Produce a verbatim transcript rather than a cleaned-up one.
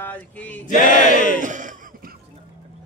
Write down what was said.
జై.